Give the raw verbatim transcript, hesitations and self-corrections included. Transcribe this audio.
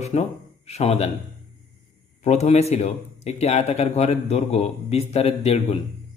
প্রশ্ন সমাধান। প্রথমে ছিল একটি আয়তাকার ঘরের দৈর্ঘ্য বিস্তারের দেড় গুণ।